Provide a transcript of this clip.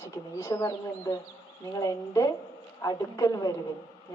ഈശോ പറഞ്ഞെന്ത്? നിങ്ങൾ എന്റെ അടുക്കൽ വരുവിൻ.